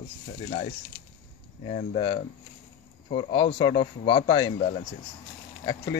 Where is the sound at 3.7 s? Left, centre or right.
Left.